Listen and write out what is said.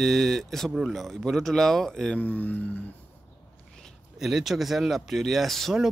Eso por un lado. Y por otro lado, el hecho de que sean las prioridades solo